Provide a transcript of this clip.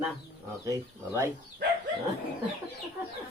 Na. Okay, bye-bye.